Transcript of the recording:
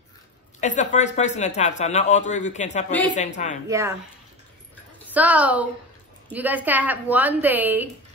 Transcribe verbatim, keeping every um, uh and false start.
It's the first person that taps out. Not all three of you can tap out at the same time. Yeah. So, you guys can have one day.